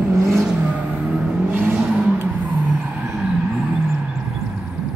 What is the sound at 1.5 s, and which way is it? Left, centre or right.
Vehicle, right.